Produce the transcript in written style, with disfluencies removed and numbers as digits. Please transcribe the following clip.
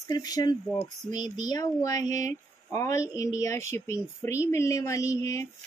Description box में दिया हुआ है। All India shipping free मिलने वाली है।